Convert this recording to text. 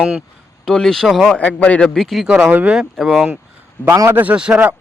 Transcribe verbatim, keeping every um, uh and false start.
Trolley সহ একবার এটা বিক্রি করা হবে এবং বাংলাদেশের সেরা।